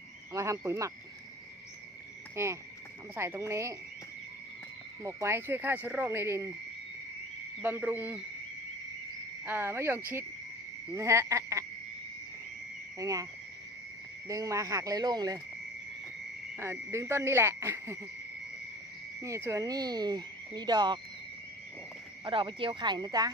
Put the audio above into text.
เอามาทำปุ๋ยหมัก เนี่ยเอามาใส่ตรงนี้ หมกไว้ช่วยฆ่าเชื้อโรคในดิน บำรุง มะยงชิดนะฮะ เป็นไง ดึงมาหักเลยโล่งเลย ดึงต้นนี้แหละ นี่ส่วนนี่มีดอก เอาดอกไปเจียวไข่นะจ๊ะ